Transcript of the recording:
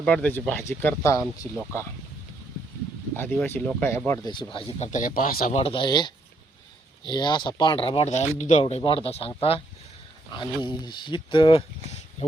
बडद्याची भाजी करता आमची लोका, आदिवासी लोक या बडद्याची भाजी करता. हे पासा बडदा आहे, हे असा पांढरा बडदा आहे, दुधावडे बडदा सांगता. आणि इथं.